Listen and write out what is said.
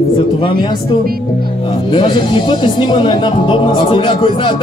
За това място. Даже клипът е сниман на една подобна сцена. Ако някой знае.